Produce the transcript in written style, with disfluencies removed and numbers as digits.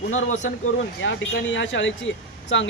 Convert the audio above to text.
पुनर्वसन करून या ठिकाणी या शाळेची चांगली.